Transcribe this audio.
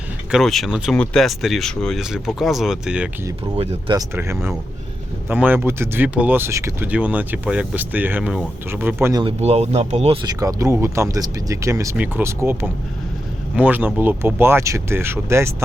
Коротше, на цьому тестері, що якщо показувати, як її проводять тестер ГМО, там має бути дві полосочки, тоді вона, типу, якби стає ГМО. То, щоб ви поняли, була одна полосочка, а другу там десь під якимось мікроскопом можна було побачити, що десь там.